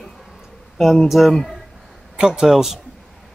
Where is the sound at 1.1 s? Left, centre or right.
Centre.